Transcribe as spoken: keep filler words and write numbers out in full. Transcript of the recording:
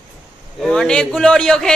অনেকগুলো ওরিও খেয়ে।